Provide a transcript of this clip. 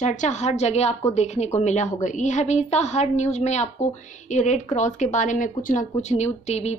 चर्चा हर जगह आपको देखने को मिला होगा। ये हमेशा हर न्यूज में आपको ये रेड क्रॉस के बारे में कुछ ना कुछ न्यूज टीवी।